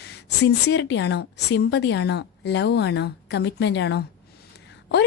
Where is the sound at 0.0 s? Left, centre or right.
Left.